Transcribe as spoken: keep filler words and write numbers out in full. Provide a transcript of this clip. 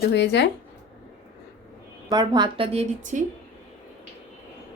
হয়ে যায়। আবার ভাতটা দিয়ে দিচ্ছি।